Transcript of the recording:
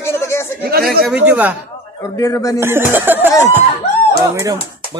Kaya video ba? Order ba ninyo? Oh, ngidong.